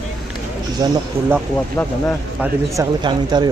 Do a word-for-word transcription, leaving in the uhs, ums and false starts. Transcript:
Bizlarni qo'llab-quvvatlab, mana поделиться qilib, kommentariy.